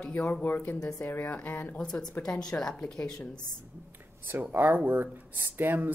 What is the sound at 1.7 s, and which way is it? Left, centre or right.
Speech, centre.